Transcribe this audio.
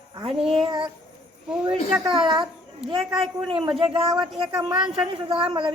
आणि कोविडच्या काळात जे काय कोणी म्हणजे गावात एका माणसाने सुद्धा आम्हाला.